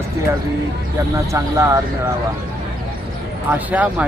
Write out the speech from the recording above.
यावी, त्यांना चांगला आहार मिळावा, अशा.